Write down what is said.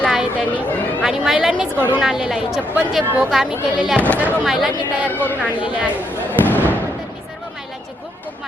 आहे त्यांनी आणि महिलांनीच घडवून आणलेलं आहे. 56 जे भोग आम्ही केलेले आहे, सर्व महिलांनी तयार करून आणलेले आहे. त्याबद्दल मी सर्व महिलांचे खूप खूप.